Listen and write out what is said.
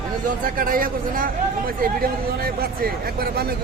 যখন চাকাটা ইয়া করছে না, কমাইছে, এই ভিডিওর মধ্যে যখন বাজছে একবারে বামে।